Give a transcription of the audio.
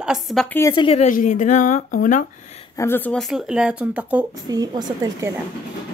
الأسبقية للراجلين. عندنا هنا همزة وصل لا تنطق في وسط الكلام.